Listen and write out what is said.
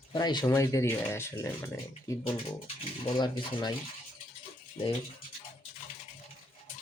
প্রায় সময় দেরি হয় আসলে, মানে কি বলবো, বলার কিছু নাই। যাই হোক।